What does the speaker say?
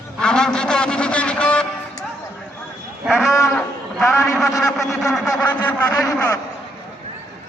আমন্ত্রিত অতিথিদের নিকট এবং যারা নির্বাচনে প্রতিদ্বন্দ্বিতা করেছেন তাদের নিকট।